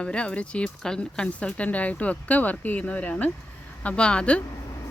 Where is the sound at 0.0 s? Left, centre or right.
Left.